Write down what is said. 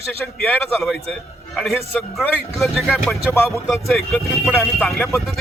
Station PI ला चालवायचंय आणि हे सगळं इथलं जे काय पंचमहाभूतांचं एकत्रितपणे आम्ही चांगल्या पद्धतीने.